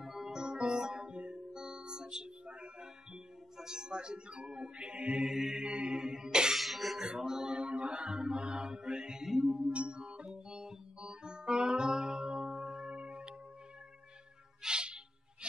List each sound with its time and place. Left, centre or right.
0.0 s music: centre; by 2.9 s right
3.5 s speech: centre
5.3 s mantra: centre
5.6 s mantra: right
5.9 s music: centre
6.5 s music: centre
7.1 s music: centre
7.5 s mantra: right; by 9.5 s centre
9.7 s music: right
10.3 s organ: centre
11.0 s music: right
12.4 s tubular bells: centre
12.8 s music: right
14.6 s music: right